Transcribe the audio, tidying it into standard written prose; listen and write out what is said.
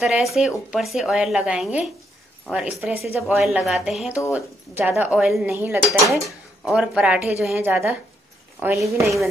तरह से ऊपर से ऑयल लगाएंगे और इस तरह से जब ऑयल लगाते हैं तो ज़्यादा ऑयल नहीं लगता है और पराठे जो हैं ज़्यादा ऑयली भी नहीं बनते।